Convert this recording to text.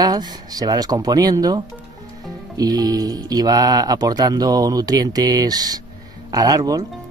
Se va descomponiendo y va aportando nutrientes al árbol.